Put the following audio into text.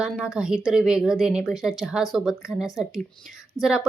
मुलांना काहीतरी वेगळं देण्यापेक्षा चहासोबत खाण्यासाठी जर आपण.